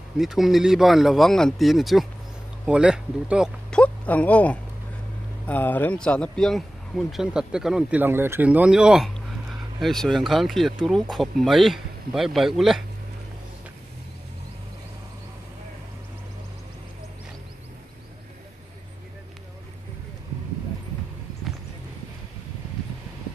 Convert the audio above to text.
Ni thum ni li ban lovang an ti ni chu. Awle duh tawk phut ang aw. Remchana piang hmun thenkhat te kan rawn ti lang leh thin dawn ni aw. Hei sawi ang khan khi a turu khawp mai. Bye bye ule.